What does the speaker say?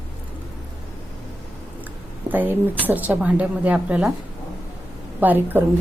आता हे मिक्सरच्या भांड्यामध्ये आपल्याला बारीक करून.